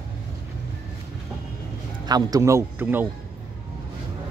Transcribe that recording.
Không, Trung Nu, Trung Nu.